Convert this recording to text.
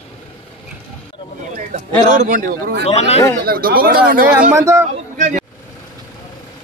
Hanumanthu.